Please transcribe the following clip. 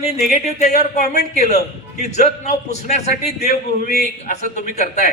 Negative त्याच्यावर comment केलं की जत नाव पुसण्यासाठी देवभूमी असं तुम्ही करताय.